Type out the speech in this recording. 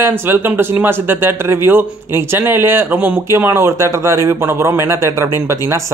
Friends, welcome to cinema Siddha theatre review. இன்னைக்கு சென்னையிலே ரொம்ப முக்கியமான ஒரு தேட்டர் தான் ரிவ்யூ பண்ண போகிறோம். என்ன தேட்டர் அப்படின்னு பார்த்தீங்கன்னா